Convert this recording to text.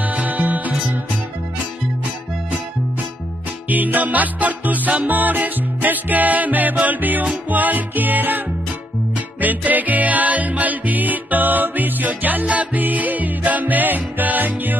Y no más por tus amores es que me volví un cualquiera. Me entregué al maldito vicio, ya la vida me engañó.